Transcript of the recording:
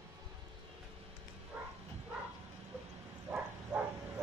(no speech)